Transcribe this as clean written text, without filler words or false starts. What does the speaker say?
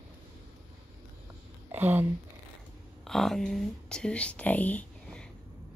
And on Tuesday.